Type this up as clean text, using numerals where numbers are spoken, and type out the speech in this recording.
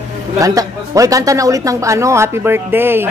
Kanta, hoy, kanta na ulit ng ano, happy birthday.